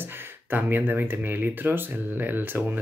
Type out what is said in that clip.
También de 20 mililitros, el segundo.